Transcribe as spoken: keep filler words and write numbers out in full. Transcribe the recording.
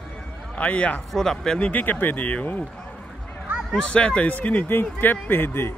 Aí a flor da pele, ninguém quer perder. O, o certo é isso, que ninguém quer perder.